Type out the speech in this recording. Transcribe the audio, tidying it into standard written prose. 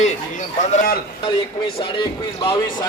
15, 21, 21.5, 22.